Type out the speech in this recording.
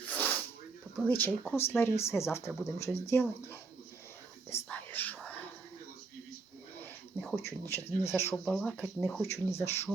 Попили чайку з Ларисою, завтра будемо щось робити. Не знаю що. Не хочу нічого, ні за що балакати, не хочу ні за що.